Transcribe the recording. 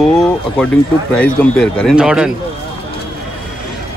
According to price compare करें। Jordan.